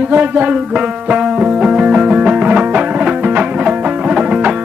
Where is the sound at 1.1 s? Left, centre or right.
Right.